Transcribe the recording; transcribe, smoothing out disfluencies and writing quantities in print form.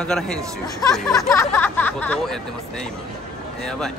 がら編集ということをやってますね、今。やばい。